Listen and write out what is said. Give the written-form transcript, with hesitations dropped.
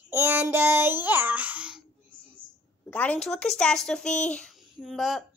And yeah, we got into a catastrophe, but.